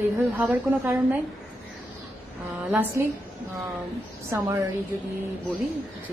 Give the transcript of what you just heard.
এইভাবে ভাবার কোনো কারণ নাই। লাস্টলি সামারি যদি বলি যে